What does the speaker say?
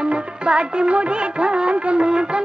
बाजे मोरे झांझन।